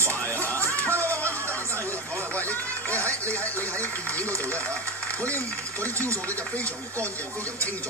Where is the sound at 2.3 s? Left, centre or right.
Left.